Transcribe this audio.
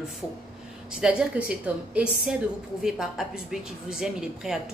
Le faux. C'est-à-dire que cet homme essaie de vous prouver par A plus B qu'il vous aime, il est prêt à tout.